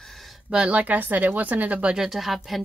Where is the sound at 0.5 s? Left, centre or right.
Centre.